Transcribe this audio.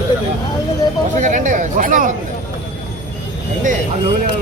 రండి.